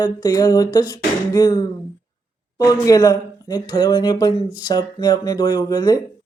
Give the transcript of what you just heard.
तयार होतच उंदीर पळून गेला आणि थोड्या वेळाने पण सापने आपले डोळे उघडले.